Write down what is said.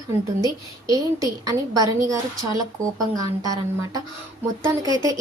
అంటుంది. ఏంటి అని భరణి గారు చాలా కోపంగా అంటారనమాట. మొత్తానికైతే.